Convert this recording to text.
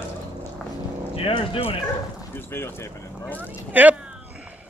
JR's doing it. He was videotaping it, bro. Yep.